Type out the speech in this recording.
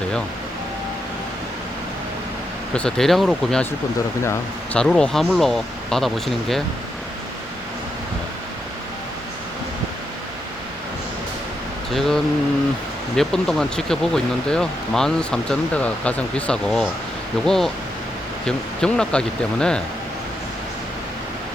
돼요. 그래서 대량으로 구매하실 분들은 그냥 자루로 화물로 받아보시는 게, 지금 몇 분 동안 지켜보고 있는데요. 13,000원대가 가장 비싸고, 요거 경락가기 때문에.